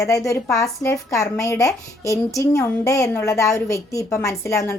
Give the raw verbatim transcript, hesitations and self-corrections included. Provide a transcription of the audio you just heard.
അതായത് ഒരു past life കർമ്മയുടെ ending ഉണ്ട് എന്നുള്ളത് ആ ഒരു വ്യക്തി ഇപ്പം മനസ്സിലാവുന്നുണ്ട്.